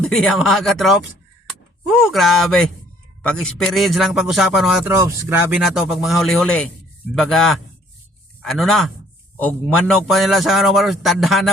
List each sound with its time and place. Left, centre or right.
0.0 s a man's voice: centre
2.0 s a man's voice: centre
5.6 s a man's voice: centre